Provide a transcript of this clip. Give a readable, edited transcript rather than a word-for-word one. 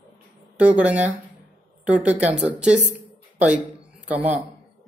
2 கொடுங்க, 2 2 cancel, 6 5 comma.